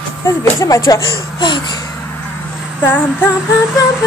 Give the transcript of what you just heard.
That's a big semi truck. Bum, bum, bum, bum.